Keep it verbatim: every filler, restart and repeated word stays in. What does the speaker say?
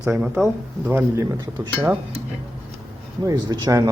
Цей метал два міліметри товщина. Ну і, звичайно,